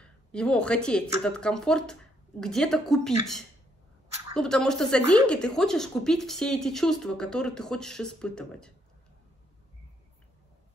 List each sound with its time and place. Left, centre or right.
0.0 s a woman's voice: centre
4.4 s a woman's voice: centre